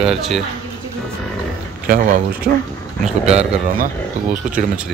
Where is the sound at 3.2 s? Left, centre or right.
Right.